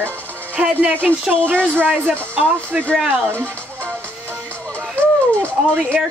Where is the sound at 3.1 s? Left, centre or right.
Right.